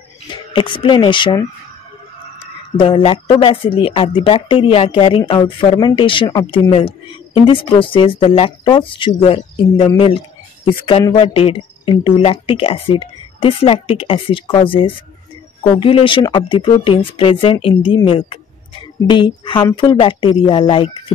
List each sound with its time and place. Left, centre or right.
0.3 s speech: centre
2.8 s speech: left